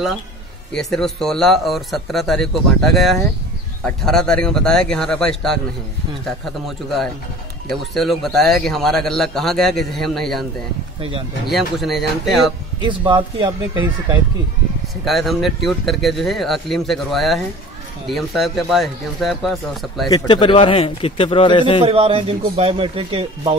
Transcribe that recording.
ये सिर्फ 16 और 17 तारीख को बांटा गया है। 18 तारीख में बताया कि हमारे पास स्टॉक नहीं है, स्टॉक खत्म हो चुका है। जब उससे लोग बताया कि हमारा गल्ला कहाँ गया कि हम नहीं जानते हैं, नहीं जानते हैं, ये हम कुछ नहीं जानते हैं। आप इस बात की आपने कहीं शिकायत की? शिकायत हमने ट्वीट करके जो है अकलीम से करवाया है, डीएम साहब के पास, एसडीएम साहब के पास और सप्लाई। कितने परिवार हैं? कितने परिवार ऐसे परिवार हैं जिनको बायोमेट्रिक के बावजूद?